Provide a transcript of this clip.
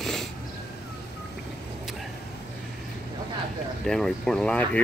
Daniel reporting live here.